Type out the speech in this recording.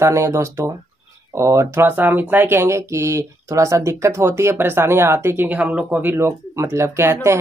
नहीं है दोस्तों। और थोड़ा सा हम इतना ही कहेंगे कि थोड़ा सा दिक्कत होती है, परेशानियां आती है, क्योंकि हम लोग को भी लोग मतलब कहते हैं।